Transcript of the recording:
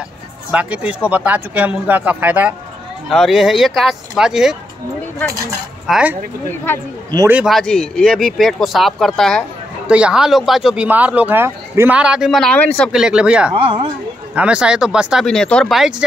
बाकी तो इसको बता चुके हैं मुनगा का फायदा। और ये है, ये का भाजी है? मुड़ी भाजी। है? मुड़ी भाजी। मुड़ी भाजी, ये भी पेट को साफ करता है। तो यहाँ लोग बात जो बीमार लोग हैं, बीमार आदमी मन आवे नहीं सबके लेके ले भैया। हाँ। हमेशा ये तो बचता भी नहीं है। तो और बाइक।